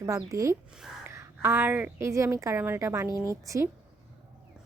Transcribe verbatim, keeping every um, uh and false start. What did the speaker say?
ভাপ দিয়েই। আর এই যে আমি ক্যারামেলটা বানিয়ে নিচ্ছি।